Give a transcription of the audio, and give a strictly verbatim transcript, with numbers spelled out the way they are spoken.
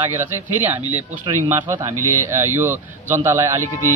लागेर चाहिँ फेरि हामीले पोस्टरिङ मार्फत हामीले यो जनतालाई अलिकति।